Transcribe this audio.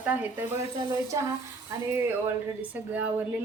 आहे. तर बघा, चालू आहे चहा आणि ऑलरेडी सगळं आवरलेलं.